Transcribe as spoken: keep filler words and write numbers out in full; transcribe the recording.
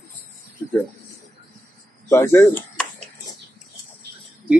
是这样。转身。